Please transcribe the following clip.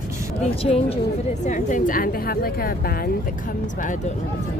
They change over at certain times and they have like a band that comes, but I don't know the time.